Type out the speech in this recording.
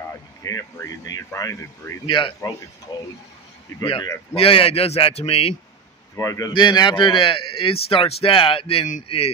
You can't breathe, and you're trying to breathe. Yeah. Your throat gets closed because you're gonna throw up. Yeah, it does that to me. Then after that, it starts that, then it.